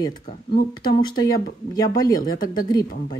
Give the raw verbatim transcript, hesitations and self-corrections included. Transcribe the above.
Редко. Ну, потому что я, я болел, я тогда гриппом болел.